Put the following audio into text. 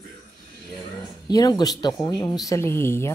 Yun ang gusto ko, yung sa lihiya.